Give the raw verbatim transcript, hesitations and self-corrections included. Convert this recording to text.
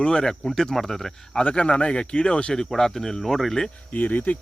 ಇಳುವರಿ ಕುಂಠಿತ ಮಾಡ್ತೈತ್ರಿ. ಅದಕ್ಕೆ ನಾನು ಈಗ ಕೀಡೆ ಔಷಧಿ ಕೊಡಾತೀನಿ. ಇಲ್ಲಿ ನೋಡ್ರಿ, ಇಲ್ಲಿ ಈ ರೀತಿ.